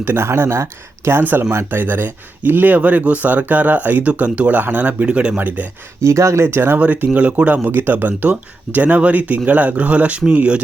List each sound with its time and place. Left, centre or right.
0.0 s speech: right
6.0 s speech: right
6.7 s speech: right
7.6 s speech: right